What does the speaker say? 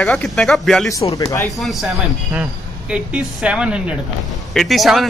कितने का? 4200 रुपए का। आईफोन 7 8700 का। 87।